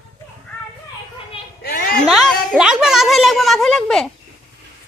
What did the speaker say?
না লাগবে, মাথায় লাগবে, মাথায় লাগবে।